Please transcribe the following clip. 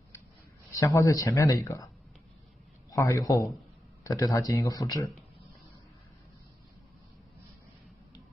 先画最前面的一个，画好以后，再对它进行一个复制。